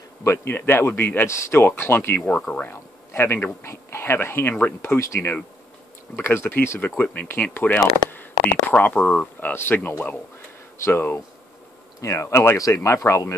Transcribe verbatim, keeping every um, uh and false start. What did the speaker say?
But you know, that would be, that's still a clunky workaround, having to have a handwritten post-it note because the piece of equipment can't put out the proper uh, signal level. So, you know, and like I say, my problem is